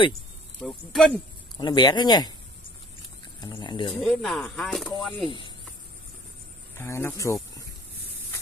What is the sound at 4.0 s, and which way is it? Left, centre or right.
Speech, centre.